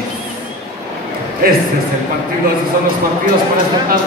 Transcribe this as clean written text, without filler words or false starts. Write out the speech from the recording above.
Este es el partido, estos son los partidos para esta tarde.